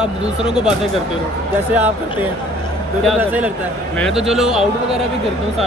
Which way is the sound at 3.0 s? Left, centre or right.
Centre.